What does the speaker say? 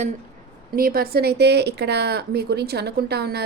మీ person అయితే ఇక్కడ మీ గురించి అనుకుంటా ఉన్నారు.